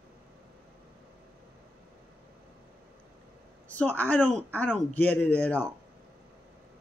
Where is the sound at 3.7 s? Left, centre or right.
Centre.